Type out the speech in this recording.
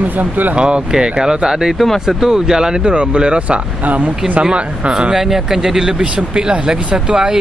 Macam tu lah. Okey, kalau tak ada itu masa tu jalan itu boleh rosak. Mungkin sama, sungai ni akan jadi lebih sempit lah. Lagi satu air.